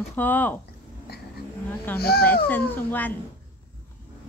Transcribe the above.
Khô. Còn được vệ sinh xung quanh.